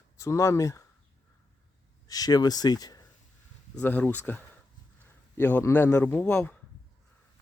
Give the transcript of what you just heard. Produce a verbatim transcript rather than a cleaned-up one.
Цунамі ще висить загрузка. Я його не нормував.